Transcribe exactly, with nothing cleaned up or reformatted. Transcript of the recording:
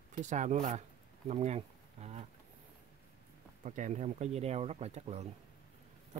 Phía sau nữa là năm ngăn. À, và kèm theo một cái dây đeo rất là chất lượng. Các